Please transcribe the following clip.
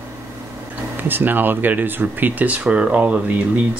Okay, so now all I've got to do is repeat this for all of the lead